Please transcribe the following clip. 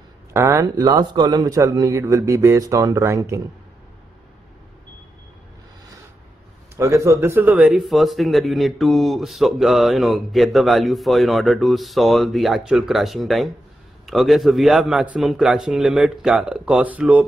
And last column which I'll need will be based on ranking. Okay, so this is the very first thing that you need to get the value for in order to solve the actual crashing time. Okay, so we have maximum crashing limit, cost slope,